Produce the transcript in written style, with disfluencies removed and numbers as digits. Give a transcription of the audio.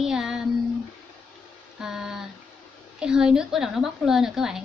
Cái hơi nước bắt đầu nó bốc lên rồi các bạn.